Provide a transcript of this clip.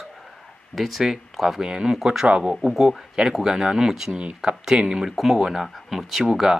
Ndetse twavuganye n'umukoci wabo ubwo yari kuganira n'umukinnyi kapiteni muri kumubona mu kibuga.